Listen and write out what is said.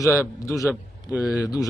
Дуже, дуже.